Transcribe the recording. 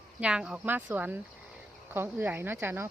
ย่างออกมาสวนของเอื่อยเนาะจ้ะเนาะ.